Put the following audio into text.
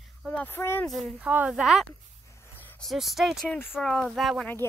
with my friends and all of that. So stay tuned for all of that when I get.